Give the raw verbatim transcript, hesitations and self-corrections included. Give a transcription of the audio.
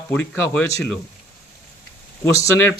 পরীক্ষা হয়েছিল, কোশ্চেনের।